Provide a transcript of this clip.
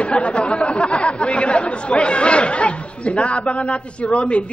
Uwi ka na. Inaabangan natin si Romy.